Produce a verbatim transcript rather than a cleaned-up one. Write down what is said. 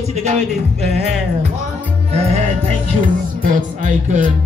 See the guy with the uh, uh, thank you. Sports icon.